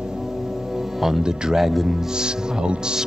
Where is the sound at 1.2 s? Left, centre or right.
Right.